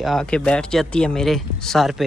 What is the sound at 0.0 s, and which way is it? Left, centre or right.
Speech, centre.